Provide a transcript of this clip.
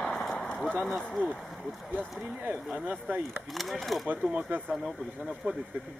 Вот она сволочь. Вот я стреляю, она стоит, переношу, а потом, оказывается, она упадет. Она падает как